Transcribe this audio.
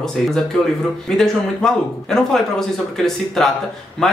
Vocês, mas é porque o livro me deixou muito maluco. Eu não falei pra vocês sobre o que ele se trata, mas